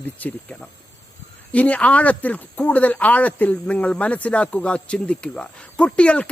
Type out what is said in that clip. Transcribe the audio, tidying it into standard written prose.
ജീവിച്ചിരിക്കണം. ഇനി ആഴത്തിൽ, കൂടുതൽ ആഴത്തിൽ നിങ്ങൾ മനസ്സിലാക്കുക, ചിന്തിക്കുക. കുട്ടികൾക്ക്.